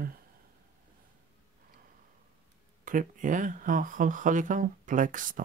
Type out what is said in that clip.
Crypt, yeah, how do you call Plex? No.